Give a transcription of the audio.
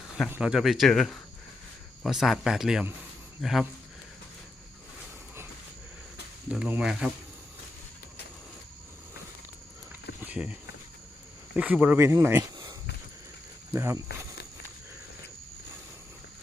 เราจะไปเจอ ปราสาทแปดเหลี่ยมนะครับ เดินลงมาครับ โอเค นี่คือบริเวณข้างใน นะครับ